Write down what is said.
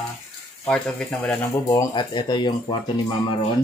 Part of it na wala ng bubong. At ito yung kwarto ni Mama Ron.